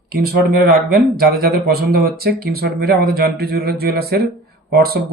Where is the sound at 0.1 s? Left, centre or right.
Right.